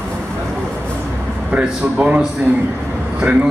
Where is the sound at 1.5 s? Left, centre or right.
Centre.